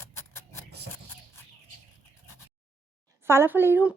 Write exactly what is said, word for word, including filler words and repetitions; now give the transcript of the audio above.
ফালাফল এইরকম।